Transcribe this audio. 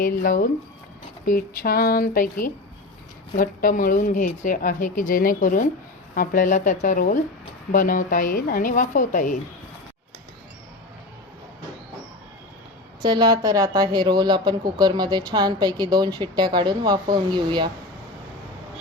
तेल लावून पीठ छानपैकी घट्ट मळून घ्यायचे आहे की जेणेकरून आपल्याला त्याचा रोल बनवता येईल आणि वाफवता येईल. चला तर आता हे रोल आपण कुकरमध्ये छानपैकी 2 शिट्ट्या काढून वाफवून घेऊया.